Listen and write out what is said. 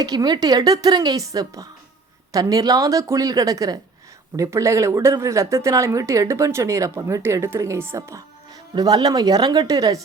மீட்டு எடுத்துருங்க இயேசப்பா. தண்ணீர்லாத குழியில் கிடக்கிற உடைய பிள்ளைகளை உடற்படி ரத்தத்தினால மீட்டு எடுப்பேன்னு சொன்னீரப்பா. மீட்டு எடுத்துருங்க இயேசப்பா. உடைய வல்லமை இறங்கட்டு.